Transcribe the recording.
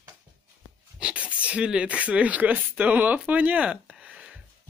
Тут цвилеет к своим хвостом, Афоня.